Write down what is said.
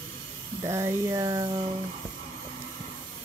Dayaw.